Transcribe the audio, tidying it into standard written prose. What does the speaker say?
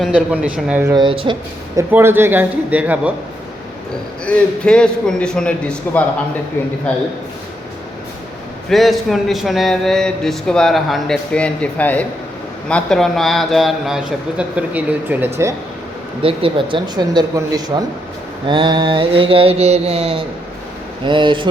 সুন্দর কন্ডিশনের রয়েছে। এরপরে যে গাড়িটি দেখাবো, ফ্রেশ কন্ডিশনের ডিসকভার 125, ফ্রেশ কন্ডিশনের ডিসকভার 125, মাত্র 9975 কিলো চলেছে। দেখতে পাচ্ছেন সুন্দর কন্ডিশন। এই গাড়িটির।